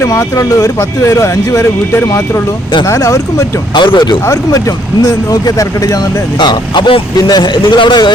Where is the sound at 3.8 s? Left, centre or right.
Left.